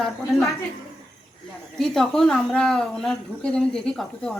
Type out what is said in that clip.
তারপরে না দিয়ে তখন আমরা ওনার ঢুকে আমি দেখি কাকু তো।